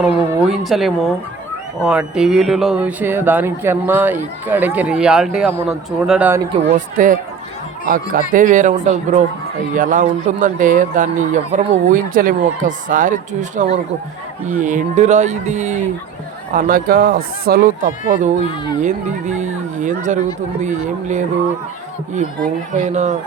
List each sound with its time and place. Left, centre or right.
0.0 s speech: centre
6.5 s a man's voice: right
22.7 s speech: right